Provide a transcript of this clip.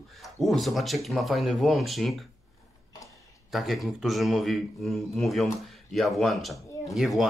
Zobaczcie, jaki ma fajny włącznik. Tak jak niektórzy mówią, ja włączam. Nie włączam.